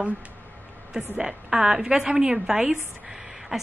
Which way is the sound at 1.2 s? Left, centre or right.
Centre.